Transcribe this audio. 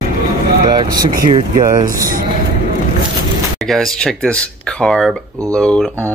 Bag secured, guys. Guys, check this carb load. Oh.